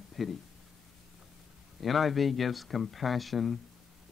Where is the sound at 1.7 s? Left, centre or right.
Centre.